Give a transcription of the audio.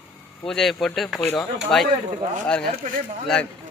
பூஜையை போட்டு போயிடுவோம். பாய். பாருங்க.